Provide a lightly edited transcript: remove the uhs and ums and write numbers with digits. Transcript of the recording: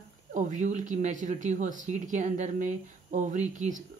Ovule की maturity हो seed के अंदर में, ओवरी की।